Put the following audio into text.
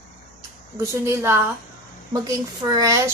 Gusto nila maging fresh.